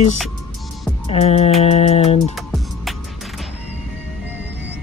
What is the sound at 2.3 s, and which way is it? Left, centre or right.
Music, centre.